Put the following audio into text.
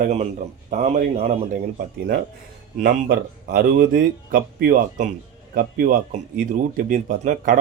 நாடகமன்றம். தாமரை நாடகமன்றம் எங்கன்னு பார்த்தீங்கன்னா நம்பர் 60 கப்பிவாக்கம். இது ரூட் எப்படின்னு பார்த்தீங்கன்னா.